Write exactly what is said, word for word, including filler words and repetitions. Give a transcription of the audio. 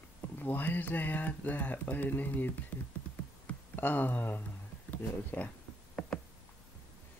Why did they add that? Why didn't they need to? Ah, uh, okay.